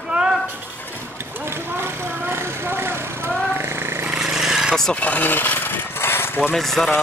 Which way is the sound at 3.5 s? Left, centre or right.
Right.